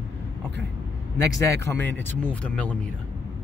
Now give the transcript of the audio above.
Okay. Next day I come in, it's moved a millimeter.